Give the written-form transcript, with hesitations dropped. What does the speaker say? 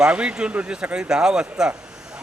22 जून रोजी सकाळी 10 वाजता.